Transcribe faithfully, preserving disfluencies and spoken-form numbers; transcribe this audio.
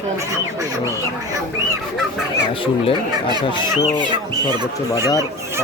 শুনলেন, আঠাশশো সর্বোচ্চ বাজার।